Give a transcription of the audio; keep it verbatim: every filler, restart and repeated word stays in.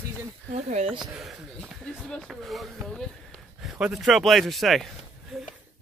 Look at this. This is the most rewarding moment. What the Trailblazers say?